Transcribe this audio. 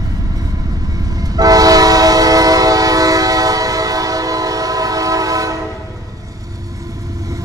(no speech)